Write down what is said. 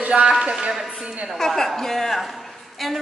Jacques that we haven't seen in a while. Yeah. And the